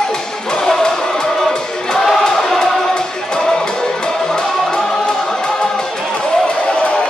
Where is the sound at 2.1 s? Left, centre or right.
Centre.